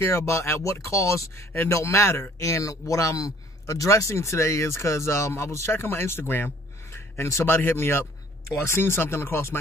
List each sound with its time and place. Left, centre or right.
0.0 s speech: left